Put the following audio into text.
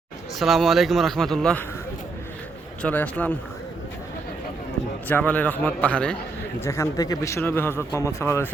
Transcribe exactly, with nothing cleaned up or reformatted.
আসসালামু আলাইকুম রহমতুল্লাহ। চলে আসলাম জাবালে রহমত পাহাড়ে, যেখান থেকে বিশ্বনবী হজরত মোহাম্মদ সাল্লাহ।